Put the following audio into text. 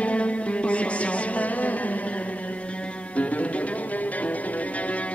Ur yettṣuḥ ara.